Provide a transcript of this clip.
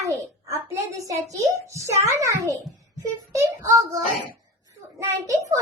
आहे, आपल्या देशाची शान आहे. 15 August 19.